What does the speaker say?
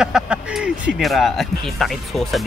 Siniraan. Kita-kits ho sa